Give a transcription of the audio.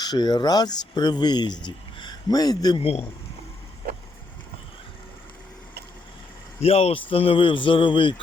Раз при виїзді ми йдемо. Я встановив зоровий.